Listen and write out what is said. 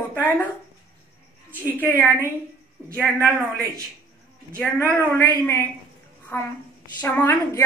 होता है ना, जीके यानी general knowledge. General knowledge में हम समान।